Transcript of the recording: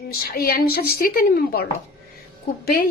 مش هتشتريه تاني من بره. كوباية.